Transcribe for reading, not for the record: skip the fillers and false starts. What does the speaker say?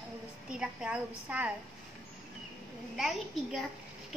Tidak terlalu besar. Dari 3.